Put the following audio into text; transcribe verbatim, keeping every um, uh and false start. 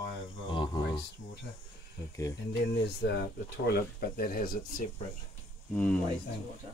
Of uh, Uh-huh. wastewater. Okay. And then there's the, the toilet, but that has its separate Mm. Wastewater.